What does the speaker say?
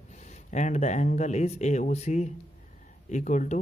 And the angle is AOC equal to